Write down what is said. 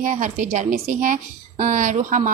है, हरफ़ जर में से है। रुहमा।